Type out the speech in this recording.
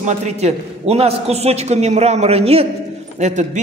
Смотрите, у нас кусочками мрамора нет, этот.